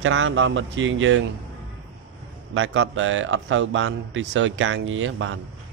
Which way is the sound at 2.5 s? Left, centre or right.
Right.